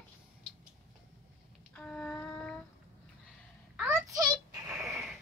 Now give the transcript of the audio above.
I'll take.